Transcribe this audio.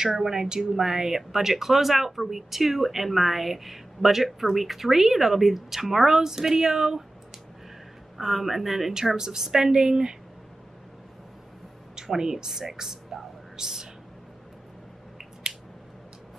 Sure, when I do my budget closeout for week 2 and my budget for week 3, that'll be tomorrow's video. And then in terms of spending, $26.